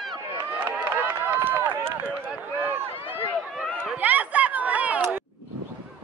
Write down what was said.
Yes, Emily!